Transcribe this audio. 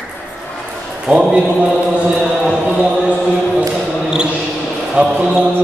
11 numaralı masaya Abdullah Öztürk, Hasan Demiş. Abdullah.